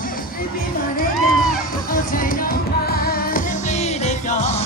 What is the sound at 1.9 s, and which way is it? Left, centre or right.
Music, left.